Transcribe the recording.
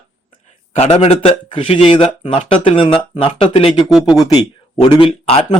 കടമെടുത്ത് കൃഷി ചെയ്ത് നഷ്ടത്തിൽ നിന്ന് നഷ്ടത്തിലേക്ക് കൂപ്പുകുത്തി ഒടുവിൽ.